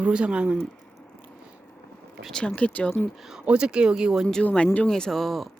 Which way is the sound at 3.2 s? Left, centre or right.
Centre.